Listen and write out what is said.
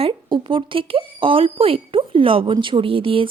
আর উপর থেকে অল্প একটু লবণ ছড়িয়ে দিয়েছি।